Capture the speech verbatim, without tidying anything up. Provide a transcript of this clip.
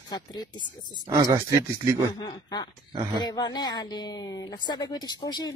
Gastritis. Ah, gastritis ligo. Ajá, ajá. Pero vane ali la sabe.